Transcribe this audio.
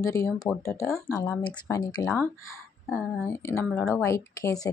முந்திரியும் போட்டுட்டு நல்லா மிக்ஸ் பண்ணிக்கலாம். நம்மளோட ஒயிட் கேசரி.